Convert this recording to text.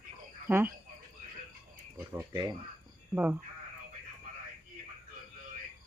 ฮะ บ่ทอแป้ง บ่